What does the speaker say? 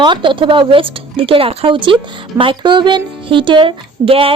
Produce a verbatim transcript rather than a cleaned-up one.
North অথবা West দিকে রাখা উচিত। Micro oven, heater, gas.